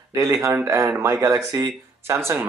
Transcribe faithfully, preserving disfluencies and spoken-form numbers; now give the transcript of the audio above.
Daily Hunt and My Galaxy, Samsung.